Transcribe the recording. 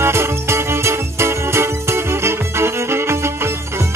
(no speech)